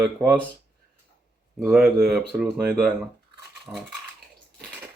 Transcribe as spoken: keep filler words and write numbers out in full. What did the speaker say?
Квас зайде абсолютно ідеально. Ага.